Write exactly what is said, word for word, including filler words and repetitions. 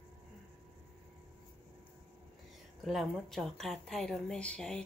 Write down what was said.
Là mất trò khá thay rồi mẹ sẽ.